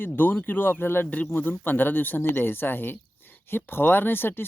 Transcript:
2 kilo आपल्याला ड्रीपमधून 15 दिवसांनी द्यायचं आहे. हे फवारणीसाठी.